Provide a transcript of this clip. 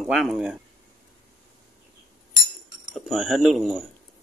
Quá mọi người. Húp rồi hết nước luôn rồi.